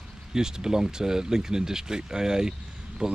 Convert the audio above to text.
Used to belong to Lincoln and District AA, but